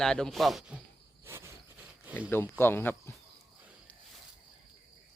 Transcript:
ลาดมกล้อง ยังดมกล้องครับ